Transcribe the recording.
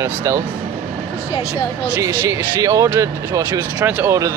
Of stealth. She ordered. Well, she was trying to order.